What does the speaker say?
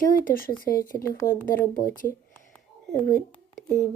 Чуєте, що це телефон на роботі? Ви.